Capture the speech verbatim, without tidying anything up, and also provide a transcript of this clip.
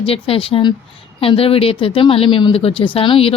Jet fashion. అందరూ video అయితే మళ్ళీ మీ ముందుకు వచ్చేసాను. ఈరోజు.